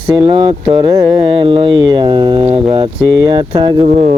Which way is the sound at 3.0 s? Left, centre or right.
Centre.